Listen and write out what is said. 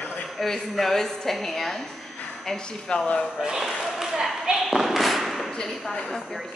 It was nose to hand, and she fell over. What was that? Jenny thought it was very